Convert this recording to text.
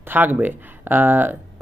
থাকবে।